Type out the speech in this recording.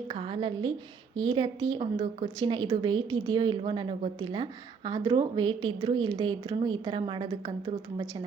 ಕಾಲಲ್ಲಿ ಈ ರೀತಿ ಒಂದು ಕುರ್ಚಿನ, ಇದು ವೆಯ್ಟ್ ಇದೆಯೋ ಇಲ್ವೋ ನನಗೆ ಗೊತ್ತಿಲ್ಲ, ಆದರೂ ವೆಯ್ಟ್ ಇದ್ದರೂ ಇಲ್ಲದೇ ಇದ್ರೂ ಈ ಥರ ಮಾಡೋದಕ್ಕಂತೂ ತುಂಬ ಚೆನ್ನಾಗಿ.